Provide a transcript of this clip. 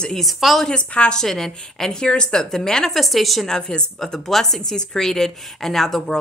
He's followed his passion, and here's the manifestation of the blessings he's created, and now the world.